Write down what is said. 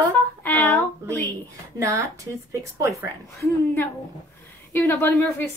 Ali. Not Toothpick's boyfriend. No. Even though Buddy Murphy is